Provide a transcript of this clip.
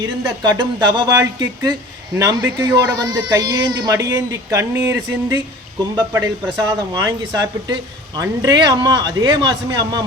இருந்த கடும் தவ வாழ்க்கைக்கு நம்பிக்கையோடு வந்து கையேந்தி மடியேந்தி கண்ணீர் சிந்தி கும்பப்படையில் பிரசாதம் வாங்கி சாப்பிட்டு அன்றே அம்மா அதே மாசமே அம்மா.